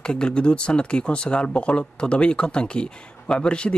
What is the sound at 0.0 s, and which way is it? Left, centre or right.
Speech, centre.